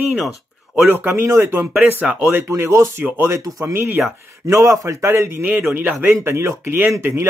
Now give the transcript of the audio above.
O los caminos de tu empresa, o de tu negocio, o de tu familia. No va a faltar el dinero, ni las ventas, ni los clientes, ni